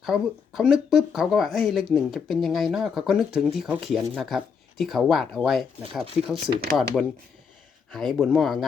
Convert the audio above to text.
เขานึกปุ๊บเขาก็ว่าเอ้ยเลขหนึ่งจะเป็นยังไงเนาะเขาก็นึกถึงที่เขาเขียนนะครับ ที่เขาวาดเอาไว้นะครับ ที่เขาสืบทอดบน ไหบนหม้อ